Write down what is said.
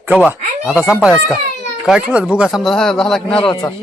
कवा आता संपायस का? काय ठेवलं भुगा समजा झाला की नारळाचा?